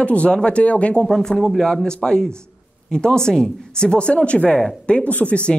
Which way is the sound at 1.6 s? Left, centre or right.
Centre.